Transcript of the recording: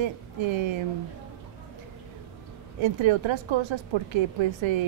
Entre otras cosas porque pues